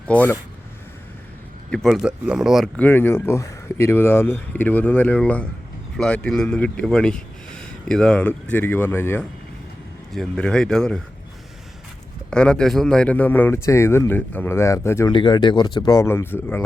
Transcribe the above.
കോലം. ഇപ്പോഴത്തെ നമ്മുടെ വർക്ക് കഴിഞ്ഞു. അപ്പോൾ 20 നിലയുള്ള ഫ്ലാറ്റിൽ നിന്ന് കിട്ടിയ പണി ഇതാണ്. ശരിക്കും പറഞ്ഞു കഴിഞ്ഞാൽ എന്തൊരു ഹൈറ്റാണെന്നറിയോ. അങ്ങനെ അത്യാവശ്യം നന്നായിട്ട് തന്നെ നമ്മളവിടെ ചെയ്തിട്ടുണ്ട്. നമ്മൾ നേരത്തെ ചൂണ്ടിക്കാട്ടിയ കുറച്ച് പ്രോബ്ലംസ്, വെള്ളം.